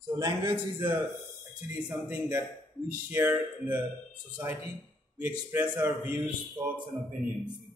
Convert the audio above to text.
So language is actually something that we share in the society. We express our views, thoughts and opinions.